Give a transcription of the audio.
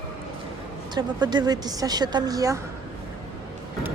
Треба подивитися, що там є.